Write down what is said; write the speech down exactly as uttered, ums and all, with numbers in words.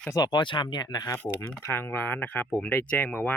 กระสอบเพาะชำเนี่ยนะครับผมทางร้านนะครับผมได้แจ้งมาว่า